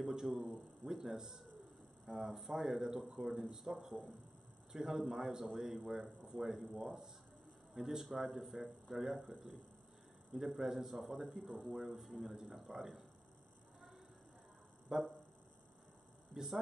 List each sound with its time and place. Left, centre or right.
0.1 s a man's voice: centre
10.3 s a man's voice: centre
14.9 s a man's voice: centre
16.3 s speech: centre